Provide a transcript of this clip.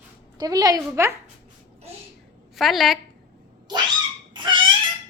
টেবিলে আয়ু বাবা। ফালাক।